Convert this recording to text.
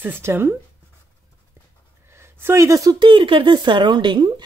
System. So இதை சுற்றி இருக்கிறது சரௌண்டிங்.